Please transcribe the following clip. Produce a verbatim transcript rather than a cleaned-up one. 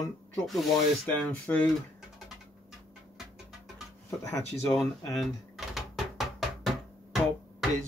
Drop the wires down through, put the hatches on, and Bob is